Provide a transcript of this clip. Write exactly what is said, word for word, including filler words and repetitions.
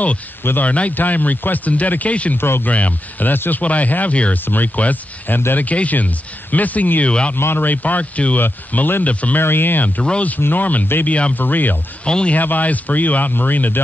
With our nighttime request and dedication program. And that's just what I have here, some requests and dedications. Missing You out in Monterey Park to uh, Melinda from Marianne, to Rose from Norman, Baby I'm For Real. Only Have Eyes for You out in Marina Del.